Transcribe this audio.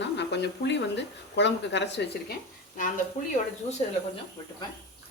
நான் கொஞ்சம் புளி வந்து குழம்புக்கு கரைச்சி வச்சுருக்கேன். நான் அந்த புளியோட ஜூஸ் இதில் கொஞ்சம் விட்டுப்பேன்.